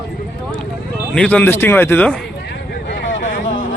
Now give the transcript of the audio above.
ನೀವು ತಂದು ಎಷ್ಟು ತಿಂಗಳಾಯ್ತಿದು?